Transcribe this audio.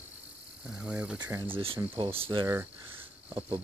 We have a transition post there up above.